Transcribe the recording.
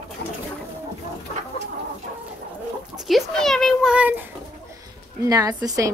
Excuse me, everyone. Nah, it's the same.